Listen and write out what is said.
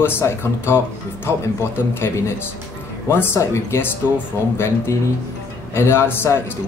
Side countertop with top and bottom cabinets. One side with gas stove from Valentini, and the other side is the